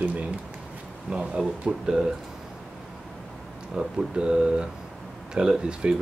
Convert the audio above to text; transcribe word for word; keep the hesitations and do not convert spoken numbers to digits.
Swimming. Now I will put the I'll put the pellet, his favorite.